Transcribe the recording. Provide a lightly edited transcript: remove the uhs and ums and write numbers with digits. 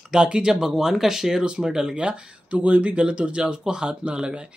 ताकि जब भगवान का शेयर उसमें डल गया तो कोई भी गलत ऊर्जा उसको हाथ ना लगाए।